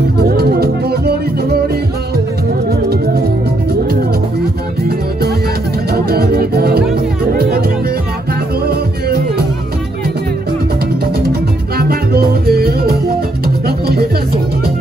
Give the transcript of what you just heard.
Olórí tolórí lọ o. Ìbàdí ọjọ́ yẹn. Ó ní pé bàbá lóde o. Bàbá lóde o. Dr. Yefẹ̀sọ̀.